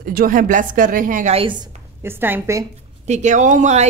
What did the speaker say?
जो है ब्लेस कर रहे हैं गाइज इस टाइम पे, ठीक है। ओ my.